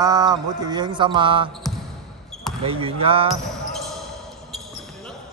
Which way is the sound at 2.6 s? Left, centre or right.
Centre.